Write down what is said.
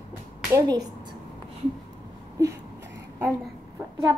Eu disse-te. Anda, já.